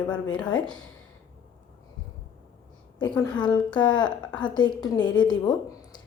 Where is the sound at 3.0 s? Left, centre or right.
Centre.